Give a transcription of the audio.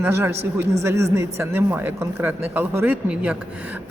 На жаль, сьогодні залізниця не має конкретних алгоритмів, як